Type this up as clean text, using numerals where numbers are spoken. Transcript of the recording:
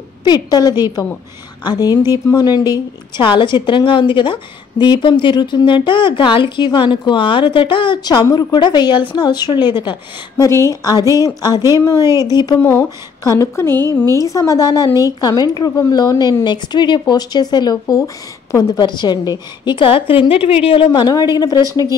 పిట్టల దీపము. అదేం దీపమోనండి, చాలా చిత్రంగా ఉంది కదా. దీపం తిరుగుతుందట, గాలికి వానకు ఆరదట, చమురు కూడా వేయాల్సిన అవసరం లేదట. మరి అదేమో దీపమో కనుక్కుని మీ సమాధానాన్ని కమెంట్ రూపంలో నేను next video post చేసేలోపు పొందుపరచండి. ఇక క్రిందటి వీడియోలో మనం అడిగిన ప్రశ్నకి